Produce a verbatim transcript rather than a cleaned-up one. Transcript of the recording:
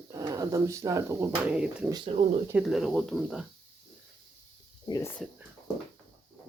Adamışlardı, kurban getirmişler. Onu kedilere koydum da. Yesin.